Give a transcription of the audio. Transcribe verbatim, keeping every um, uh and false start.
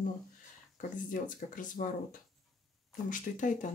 Как сделать как разворот. Потому что и та, и та.